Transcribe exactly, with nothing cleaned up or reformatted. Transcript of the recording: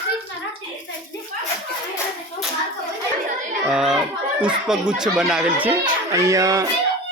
અ, પુષ્પગુચ્છ બનાવેલ છે અહીંયા.